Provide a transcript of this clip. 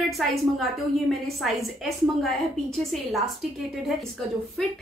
Size मंगाते हो। ये मैंने साइज S मंगाया है, पीछे से इलास्टिकेटेड है। इसका जो फिट